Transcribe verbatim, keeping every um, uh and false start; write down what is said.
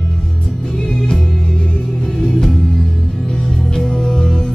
To be.